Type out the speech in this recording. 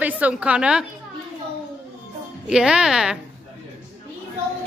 Some Connor. Yeah.